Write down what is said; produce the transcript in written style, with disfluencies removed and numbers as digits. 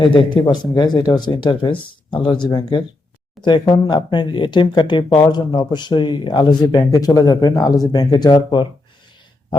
এই দেখতেই পাচ্ছেন গাইজ, এটা হচ্ছে ইন্টারফেস আল-রাজি ব্যাংকের। তো এখন আপনি এটিএম কার্ডটি পাওয়ার জন্য অবশ্যই আল-রাজি ব্যাংকে চলে যাবেন। আল-রাজি ব্যাংকে যাওয়ার পর।